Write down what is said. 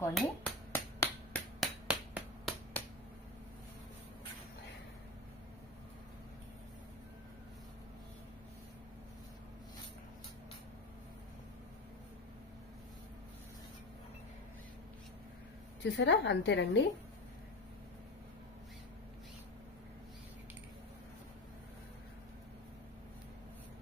చూసారా, అంతేనండి.